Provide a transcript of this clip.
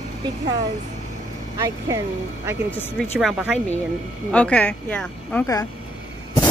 Because I can just reach around behind me and, you know, Okay. Yeah. Okay.